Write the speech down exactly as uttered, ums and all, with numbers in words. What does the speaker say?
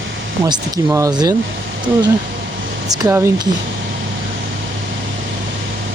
Ось такий магазин теж цікавенький.